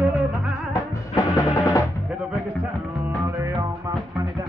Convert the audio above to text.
My eyes. At the break of town, I lay all my money down.